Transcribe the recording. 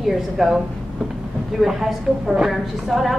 Years ago, through a high school program, she sought out